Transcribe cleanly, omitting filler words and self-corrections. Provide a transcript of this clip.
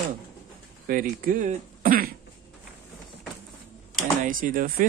Very good. And I see the fish.